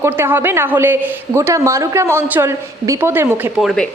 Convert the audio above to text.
করতে হবে, না হলে গোটা মালুগ্রাম অঞ্চল বিপদের মুখে পড়বে।